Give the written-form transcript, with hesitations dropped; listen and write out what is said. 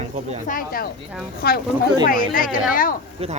ครบหรือยัง ใช่เจ้า ข่อย ของข่อยได้กันแล้ว คือ